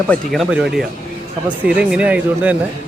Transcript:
പറ്റിക്കണ പരിപാടിയാണ്. അപ്പോൾ സ്ഥിരം ഇങ്ങനെ ആയതുകൊണ്ട് തന്നെ.